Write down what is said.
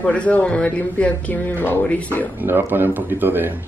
Por eso me limpia aquí mi Mauricio. Le voy a poner un poquito de...